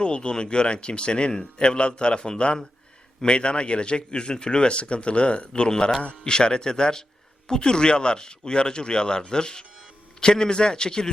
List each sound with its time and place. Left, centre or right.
0.0 s speech: left
5.6 s speech: left